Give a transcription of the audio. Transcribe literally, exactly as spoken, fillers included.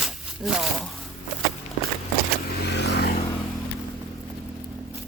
No.